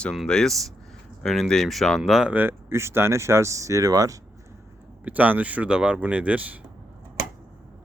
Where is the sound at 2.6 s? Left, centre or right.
Right.